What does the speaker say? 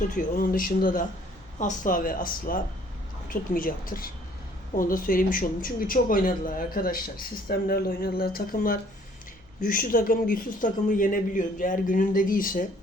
Tutuyor. Onun dışında da asla ve asla tutmayacaktır. Onu da söylemiş oldum. Çünkü çok oynadılar arkadaşlar. Sistemlerle oynadılar. Takımlar güçlü takım güçsüz takımı yenebiliyor. Eğer gününde değilse.